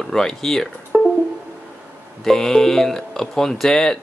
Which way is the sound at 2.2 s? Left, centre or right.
Centre.